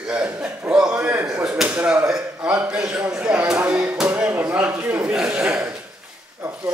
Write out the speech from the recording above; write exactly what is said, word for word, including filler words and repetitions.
Πω, πώς μετράω, ε. Άλλ' παίζουν αυτοί, άλλοι χορεύουν, άλλοι πίνουν. Αυτό.